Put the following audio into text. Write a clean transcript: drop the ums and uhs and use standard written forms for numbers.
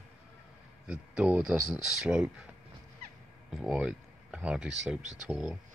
The door doesn't slope, or it hardly slopes at all.